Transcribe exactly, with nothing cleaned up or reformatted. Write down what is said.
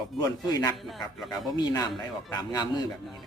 ล้วนซุยนักนะครับแล้วก็บ่มีน้ำไหลออกตามง่ามมือแบบนี้